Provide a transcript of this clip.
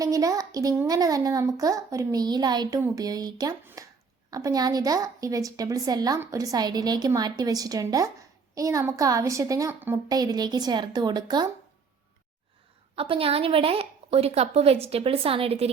അല്ലെങ്കിൽ ഇതിങ്ങനെ തന്നെ നമുക്ക് ഒരു മീലായിട്ടും ഉപയോഗിക്കാം. അപ്പോൾ ഞാനിത് ഈ വെജിറ്റബിൾസ് എല്ലാം ഒരു സൈഡിലേക്ക് മാറ്റി വെച്ചിട്ടുണ്ട്. ഇനി നമുക്ക് ആവശ്യത്തിന് മുട്ട ഇതിലേക്ക് ചേർത്ത് കൊടുക്കാം. അപ്പോൾ ഞാനിവിടെ ഒരു കപ്പ് വെജിറ്റബിൾസ് ആണ് എടുത്തിരിക്കുന്നത്.